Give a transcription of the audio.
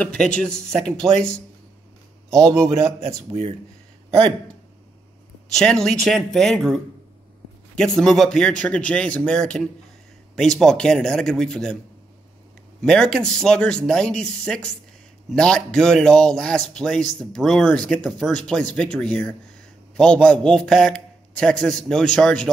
Pitches, second place. All moving up. That's weird. All right. Chen Lee Chan Fan Group gets the move up here. Trigger J's American Baseball Canada. Not a good week for them. American Sluggers, 96th. Not good at all. Last place. The Brewers get the first place victory here. Followed by Wolfpack, Texas. No charge at all.